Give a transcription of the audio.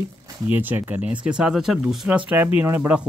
ये चेक करें। इसके साथ अच्छा दूसरा स्ट्रैप भी इन्होंने बड़ा।